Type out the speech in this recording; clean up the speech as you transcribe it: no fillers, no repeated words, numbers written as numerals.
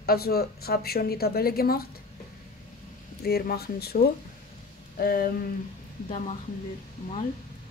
Also ich habe schon die Tabelle gemacht. Wir machen so. Da machen wir mal.